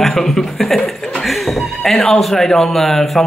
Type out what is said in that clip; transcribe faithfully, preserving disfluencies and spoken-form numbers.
En als wij dan uh, van